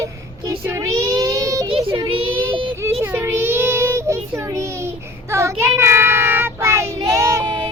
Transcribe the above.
কিশোরী কিশোরী কিশোরী কিশোরী, তোকে না পাইলে।